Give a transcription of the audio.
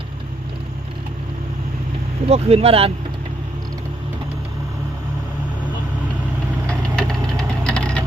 คือบ่คืนว่าดัน